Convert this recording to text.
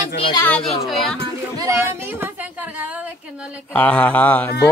Mentiras ha dicho ya. Pero ella misma se ha encargado de que no le crean. Ajá.